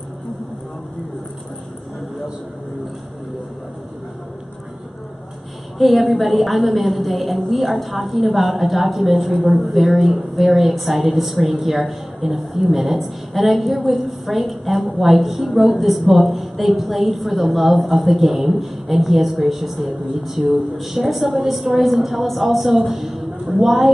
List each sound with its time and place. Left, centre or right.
5.8 s a woman's voice: centre